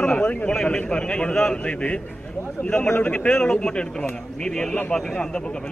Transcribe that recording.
போன எப்படி பாருங்க, இதுதான் இந்த இது. இந்த மட்டத்துக்கு பேரளவுக்கு மட்டும் எடுத்துருவாங்க. மீதி எல்லாம் பாத்தீங்கன்னா அந்த பக்கம்.